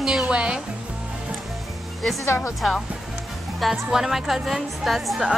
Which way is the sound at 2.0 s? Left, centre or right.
Centre.